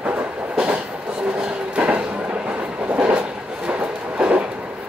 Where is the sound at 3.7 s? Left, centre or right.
Right.